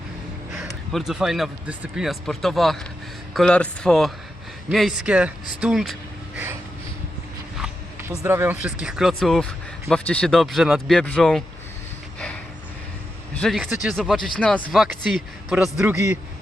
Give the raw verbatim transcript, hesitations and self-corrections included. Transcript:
Bardzo fajna dyscyplina sportowa, kolarstwo miejskie, stunt. Pozdrawiam wszystkich kloców, bawcie się dobrze nad Biebrzą. Jeżeli chcecie zobaczyć nas w akcji po raz drugi,